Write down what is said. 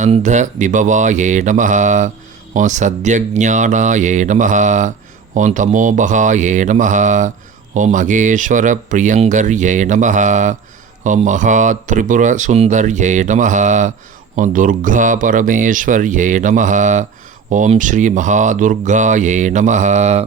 ஆனந்த விபவாயே நம. ஓம் சத்யஜானாயே நம. ஓம் தமோபகாயே நம. ஓம் மகேஸ்வர பிரியங்கர்யே நம. ஓம் மகாத்ரிபுரசுந்தர்யே நம. ஓம் துர்கா பரமேஸ்வர்யே நம. ஓம் ஸ்ரீ மகாதுர்காயே நம.